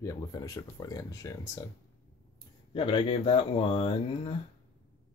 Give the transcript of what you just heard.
Be able to finish it before the end of June. So yeah, but I gave that one.